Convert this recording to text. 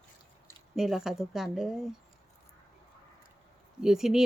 นี่แหละค่ะทุกท่านเลย อยู่ที่นี่